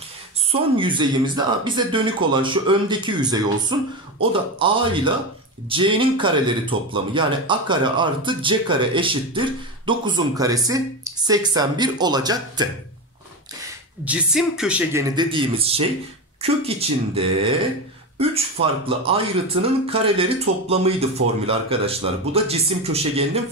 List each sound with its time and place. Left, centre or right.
0.5 s a man's voice: centre
14.0 s a man's voice: centre